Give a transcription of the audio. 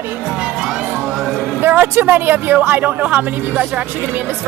There are too many of you. I don't know how many of you guys are actually going to be in this.